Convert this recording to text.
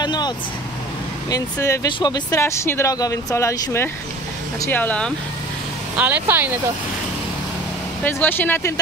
Noc, więc wyszłoby strasznie drogo, więc olaliśmy. Znaczy ja olałam. Ale fajne to. To jest właśnie na tym.